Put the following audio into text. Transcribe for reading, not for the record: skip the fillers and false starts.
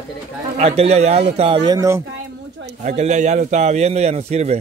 Aquel de allá lo estaba viendo. Aquel de allá lo estaba viendo, ya no sirve.